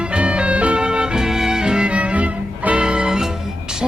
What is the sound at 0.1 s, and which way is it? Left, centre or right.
Music, right.